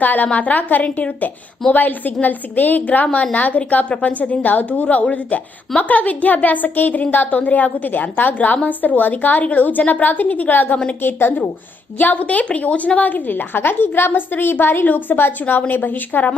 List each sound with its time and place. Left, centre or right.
0.0 s a woman's voice: left
1.7 s a woman's voice: left
11.0 s a woman's voice: left
12.1 s a woman's voice: left
13.6 s a woman's voice: left